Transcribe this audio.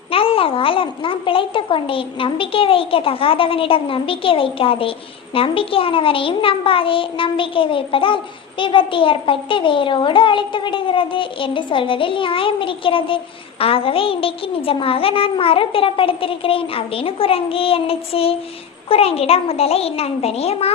நல்ல காலம், நான் பிழைத்து கொண்டேன். நம்பிக்கை வைக்க தகாதவனிடம் நம்பிக்கை வைக்காதே, நம்பிக்கையானவனையும் நம்பாதே. நம்பிக்கை வைப்பதால் விபத்து ஏற்பட்டு வேரோடு அழித்து விடுகிறது என்று சொல்வதில் நியாயம் இருக்கிறது. ஆகவே இன்றைக்கு நிஜமாக நான் மறுபிறப்படுத்திருக்கிறேன் அப்படின்னு குரங்கு எண்ணுச்சு. குரங்கிடம் முதலை, நண்பனே,